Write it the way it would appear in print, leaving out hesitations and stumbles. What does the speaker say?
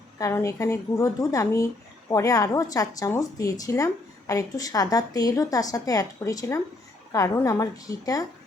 কারণ এখানে গুঁড়ো দুধ আমি পরে আরও 4 চামচ দিয়েছিলাম, আর একটু সাদা তেলও তার সাথে অ্যাড করেছিলাম, কারণ আমার ঘিটা।